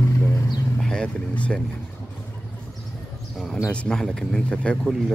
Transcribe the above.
لحياة الإنسان يعني. أنا أسمح لك إن أنت تاكل.